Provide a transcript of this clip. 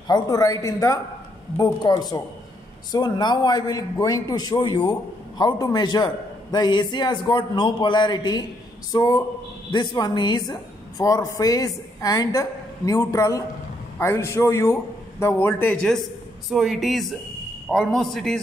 How to write in the book also. So now I will going to show you how to measure. The AC has got no polarity. So this one is for phase and neutral. I will show you the voltages. So it is almost it is.